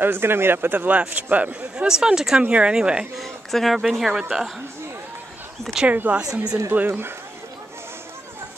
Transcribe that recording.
I was gonna meet up with have left, but it was fun to come here anyway, because I've never been here with the cherry blossoms in bloom.